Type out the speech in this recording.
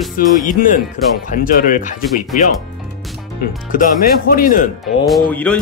수 있는 그런 관절을 가지고 있고요. 그 다음에 허리는 이런